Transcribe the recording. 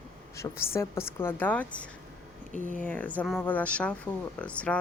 Щоб все поскладати. І замовила шафу зразу.